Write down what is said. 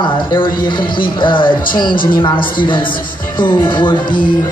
There would be a complete change in the amount of students who would be